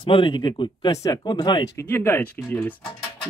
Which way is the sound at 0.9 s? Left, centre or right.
Left.